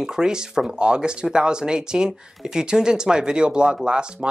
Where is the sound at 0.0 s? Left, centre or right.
Centre.